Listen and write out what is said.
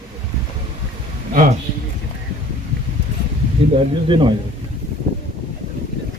हाँ, लिस्ट देना.